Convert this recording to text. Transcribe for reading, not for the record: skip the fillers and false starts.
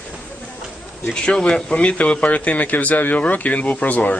Якщо ви помітили перед тим, як я взяв його в руки, він був прозорий.